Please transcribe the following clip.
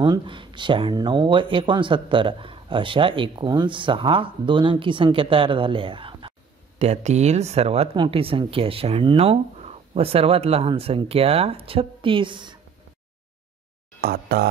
96 व 69 अशा एकूण 6 दोन अंकी संख्या तयार झाल्या. त्यातील सर्वात मोठी संख्या 96 व सर्वात लहान संख्या 36. आता.